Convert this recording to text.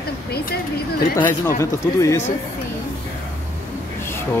Bem servido, né? R$ 30,90 tudo isso. Sim. Show.